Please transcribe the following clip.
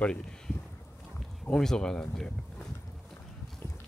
ぱり大晦日なんで。